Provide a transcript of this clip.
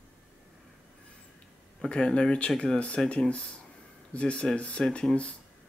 Okay, let me check the settings. This is settings.